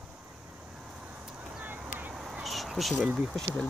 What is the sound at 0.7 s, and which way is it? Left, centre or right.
Vehicle, centre.